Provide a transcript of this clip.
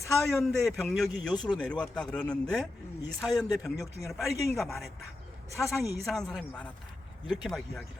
사연대 병력이 여수로 내려왔다 그러는데 이 사연대 병력 중에는 빨갱이가 많았다. 사상이 이상한 사람이 많았다. 이렇게 막 이야기를.